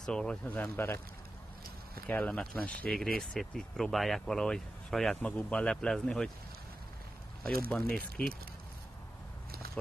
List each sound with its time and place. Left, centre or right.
0.0 s speech: centre
0.6 s speech: left
2.0 s speech: centre
2.9 s speech: centre
5.2 s speech: centre
7.4 s speech: centre